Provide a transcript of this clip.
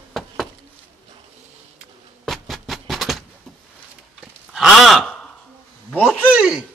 ها. بۆچی؟